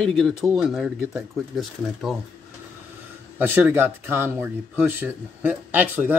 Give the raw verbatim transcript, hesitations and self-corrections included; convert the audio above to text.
To get a tool in there to get that quick disconnect off. I should have got the kind where you push it. Actually, that.